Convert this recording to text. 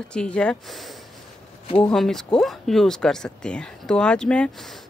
चीज़ है वो हम इसको यूज़ कर सकते हैं। तो आज मैं